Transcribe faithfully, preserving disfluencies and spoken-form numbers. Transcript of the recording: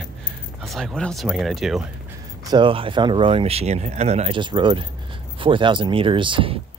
I was like, what else am I gonna do? So I found a rowing machine, and then I just rowed four thousand meters.